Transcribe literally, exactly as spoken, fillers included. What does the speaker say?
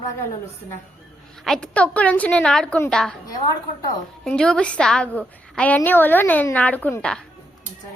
కమలాకాయలు వస్తున్నా. అయితే తొక్కు నుంచి నేను ఆడుకుంటా. ఏం ఆడుకుంటావు? నేను చూపిస్తా ఆగు. అవన్నీ వాళ్ళు నేను ఆడుకుంటా. సరే.